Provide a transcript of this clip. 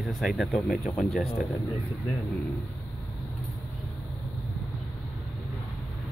Sa side na to, medyo congested. Oh, congested na yan.